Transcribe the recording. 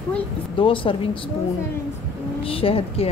2 serving spoon शहद के।